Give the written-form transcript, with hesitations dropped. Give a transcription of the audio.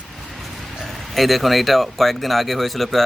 এই দেখুন, এইটা কয়েকদিন আগে হয়েছিল, প্রায়।